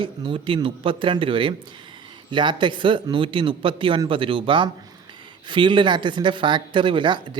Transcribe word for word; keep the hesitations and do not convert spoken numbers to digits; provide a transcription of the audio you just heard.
നൂറ്റി മുപ്പത്തിരണ്ട് രൂപ വരെയും ലാറ്റക്സ് നൂറ്റി മുപ്പത്തി ഒൻപത് രൂപ. ഫീൽഡ് ലാറ്റക്സിന്റെ ഫാക്ടറി വില.